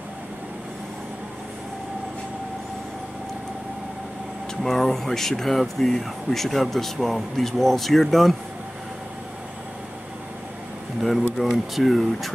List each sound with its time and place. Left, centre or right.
4.6 s speech: centre
11.0 s speech: centre